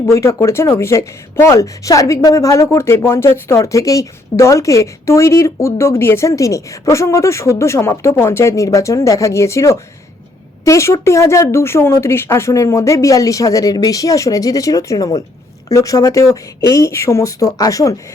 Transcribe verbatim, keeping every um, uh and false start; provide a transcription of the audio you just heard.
বৈঠক করেছেন অভিষেক। ফল সার্বিকভাবে ভালো করতে পঞ্চায়েত স্তর থেকেই দলকে তৈরির উদ্যোগ দিয়েছেন তিনি। প্রসঙ্গত, সদ্য সমাপ্ত পঞ্চায়েত নির্বাচন দেখা গিয়েছিল তেষট্টি হাজার দুশো উনত্রিশ আসনের মধ্যে বিয়াল্লিশ হাজারের বেশি আসনে জিতেছিল তৃণমূল। লোকসভাতেও এই সমস্ত আসন।